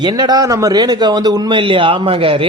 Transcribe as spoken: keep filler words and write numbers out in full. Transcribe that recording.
என்னடா நம்ம ரேணுகா வந்து உண்மை இல்லையா? ஆமாங்க.